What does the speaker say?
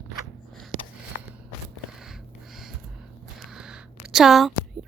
자.